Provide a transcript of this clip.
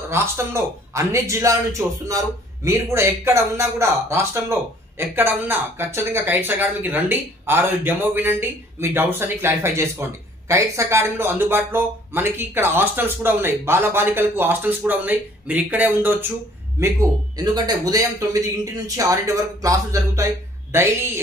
రాష్ట్రంలో అన్ని జిల్లాల నుంచి వస్తున్నారు. మీరు కూడా ఎక్కడ ఉన్నా కూడా రాష్ట్రంలో ఎక్కడ ఉన్నా ఖచ్చితంగా కైట్స్ అకాడమీకి రండి. ఆ రోజు డెమో వినండి, మీ డౌట్స్ అన్ని క్లారిఫై చేసుకోండి. కైట్స్ అకాడమీలో అందుబాటులో మనకి ఇక్కడ హాస్టల్స్ కూడా ఉన్నాయి, బాల బాలికలకు హాస్టల్స్ కూడా ఉన్నాయి. మీరు ఇక్కడే ఉండొచ్చు మీకు. ఎందుకంటే ఉదయం 9 నుంచి 6 వరకు క్లాసులు జరుగుతాయి. డైలీ.